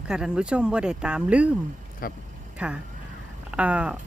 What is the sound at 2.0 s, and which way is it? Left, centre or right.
Speech, left.